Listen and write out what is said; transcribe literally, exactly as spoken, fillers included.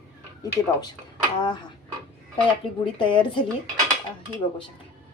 इथे पाहू शकता, हा हा काय आपली गुढी तयार झाली. ही बघू शकता.